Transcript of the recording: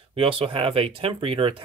We also have a temp reader.